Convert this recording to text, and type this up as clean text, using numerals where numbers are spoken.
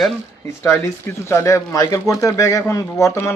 Stylish কিছু চাইলে Michael কোর্সের ব্যাগ এখন বর্তমান।